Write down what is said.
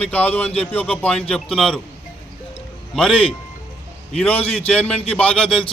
కాదు అని చెప్పి ఒక పాయింట్ చెప్తున్నారు. మరి ఈరోజు ఈ చైర్మన్కి బాగా తెలుసు.